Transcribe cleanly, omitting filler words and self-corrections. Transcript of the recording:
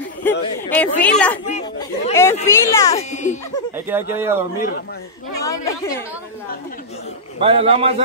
En fila. En fila. Es que hay que ir a dormir. Bueno, le vamos a hacer.